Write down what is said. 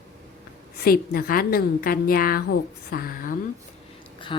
10 นะคะ 1 กันยา 63 ค่ะ